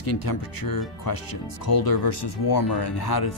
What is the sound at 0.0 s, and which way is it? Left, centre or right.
Speech, left.